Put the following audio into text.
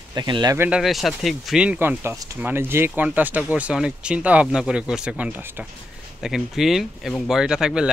দেখেন ল্যাভেন্ডারের সাথে green contrast, মানে যে কন্ট্রাস্টটা করছে অনেক চিন্তা ভাবনা করে করছে কন্ট্রাস্টটা। দেখেন গ্রিন এবং বডিটা থাকবে।